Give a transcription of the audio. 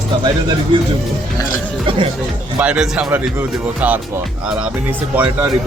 বাইরে যা রিভিউ দেবো, বাইরে যে আমরা রিভিউ দেবো খাওয়ার পর। আর আমি নিচে কয়টা।